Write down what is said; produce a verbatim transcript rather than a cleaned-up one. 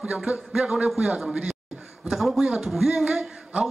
Kugira ngo muri gahunda yo kwihaza mu biribwa, ubutaka bwo guhinga tubuhinge aho.